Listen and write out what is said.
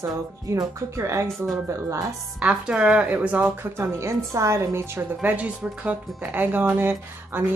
So, you know, cook your eggs a little bit less. After it was all cooked on the inside, I made sure the veggies were cooked with the egg on it. On the